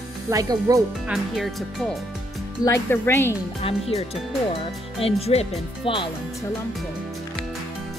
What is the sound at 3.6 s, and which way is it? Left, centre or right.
Speech, left.